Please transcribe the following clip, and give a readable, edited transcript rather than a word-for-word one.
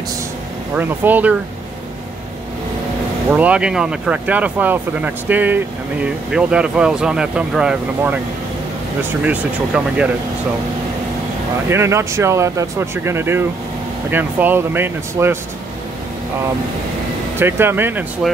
Are in the folder. We're logging on the correct data file for the next day, and the old data file is on that thumb drive in the morning. Mr. Musich will come and get it. So in a nutshell, that's what you're going to do. Again, follow the maintenance list. Take that maintenance list.